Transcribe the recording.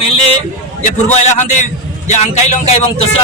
Mainly যে পূর্ব হাইলাকান্দির যে আঙ্কাই লঙ্কা এবং তোসরা।